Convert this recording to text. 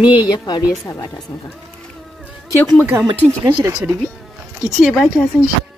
Me ya faru yasa ba ta son ka? Ke kuma ga mutum ki ganshi da carbi, ki ce ba kya san shi.